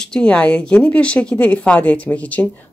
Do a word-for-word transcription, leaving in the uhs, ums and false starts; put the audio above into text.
Dünyaya yeni bir şekilde ifade etmek için.